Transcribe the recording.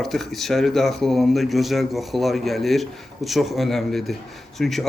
Artıq içəri daxil olanda gözəl qoxular gəlir. Bu çox önəmlidir. Çünki